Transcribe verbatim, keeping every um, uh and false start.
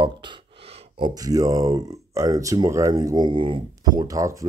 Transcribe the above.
Ob wir eine Zimmerreinigung pro Tag